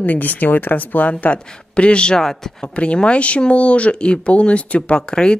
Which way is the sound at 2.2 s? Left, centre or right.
Centre.